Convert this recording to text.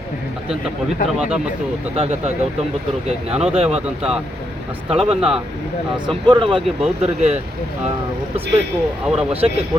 ಅತ್ಯಂತ ಪವಿತ್ರವಾದ ಮತ್ತು ತಥಾಗತ ಗೌತಮ ಬುದ್ಧರಿಗೆ ಜ್ಞಾನೋದಯವಾದಂಥ ಸ್ಥಳವನ್ನು ಸಂಪೂರ್ಣವಾಗಿ ಬೌದ್ಧರಿಗೆ ಒಪ್ಪಿಸಬೇಕು, ಅವರ ವಶಕ್ಕೆ.